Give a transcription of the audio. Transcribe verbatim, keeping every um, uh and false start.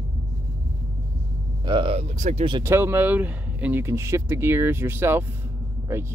Uh, looks like there's a tow mode, and you can shift the gears yourself right here.